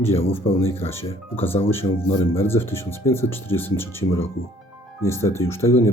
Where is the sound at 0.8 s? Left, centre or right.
Centre.